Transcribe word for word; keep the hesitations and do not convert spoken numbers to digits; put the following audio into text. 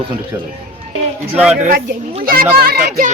रिक्षा. इथला ॲड्रेस अण्णा भाऊ साठे.